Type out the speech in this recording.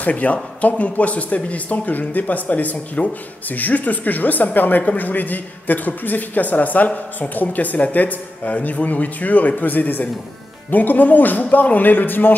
Très bien. Tant que mon poids se stabilise, tant que je ne dépasse pas les 100 kg, c'est juste ce que je veux. Ça me permet, comme je vous l'ai dit, d'être plus efficace à la salle sans trop me casser la tête niveau nourriture et peser des aliments. Donc au moment où je vous parle, on est le dimanche.